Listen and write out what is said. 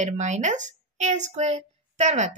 Minus a square. తర్వాత.